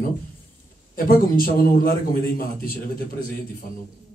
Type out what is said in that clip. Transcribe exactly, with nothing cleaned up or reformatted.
E poi cominciavano a urlare come dei matti, ce li avete presenti, fanno.